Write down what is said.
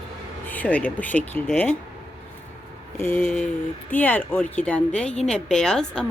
Şöyle bu şekilde. Diğer orkidem de yine beyaz ama